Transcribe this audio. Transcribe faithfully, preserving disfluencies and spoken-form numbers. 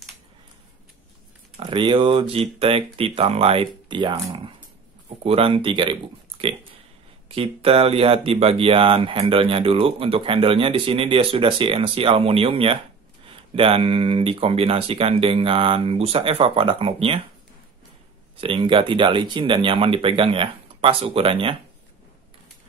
Reel G-Tech Titan Light yang ukuran tiga ribu. Oke, kita lihat di bagian handle-nya dulu. Untuk handle-nya di sini dia sudah C N C aluminium ya, dan dikombinasikan dengan busa E V A pada knobnya, sehingga tidak licin dan nyaman dipegang ya. Pas ukurannya.